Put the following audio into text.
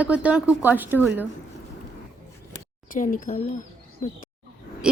করতে আমার খুব কষ্ট হলো। নিকালো।